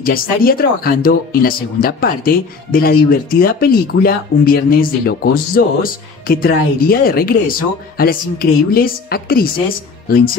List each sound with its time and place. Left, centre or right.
0.0 s speech: left